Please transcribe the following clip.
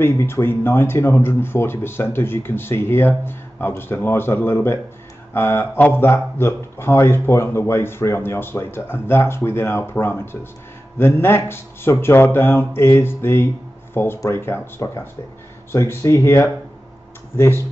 Be between 90 and 140%, as you can see here. I'll just enlarge that a little bit. Of that, the highest point on the wave 3 on the oscillator, and that's within our parameters. The next subchart down is the false breakout stochastic. So you see here, this